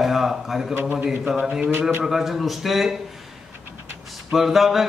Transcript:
या कार्यक्रमामध्ये येतात आणि वेगवेगळ्या प्रकारचे नुसते स्पर्धा न.